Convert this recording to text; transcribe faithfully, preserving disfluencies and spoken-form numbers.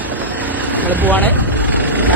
നമ്മൾ പോവാണ്.